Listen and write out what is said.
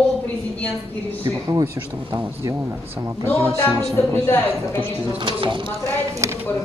Полупрезидентский режим. Ты попробуй все, что вот там вот сделано, сама проделать Но там не синусом, косинусом, а то, что соблюдаются, конечно, условия здесь написал. демократии, выборы.